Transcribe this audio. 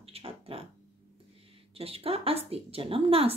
छात्राः। चषका अस्ति, जलं नास्ति।